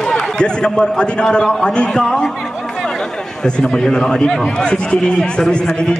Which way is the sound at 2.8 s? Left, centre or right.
Centre.